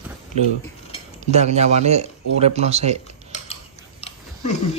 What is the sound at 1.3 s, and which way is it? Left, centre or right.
Speech, right.